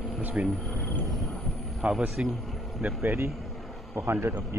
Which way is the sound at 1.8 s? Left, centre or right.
Right.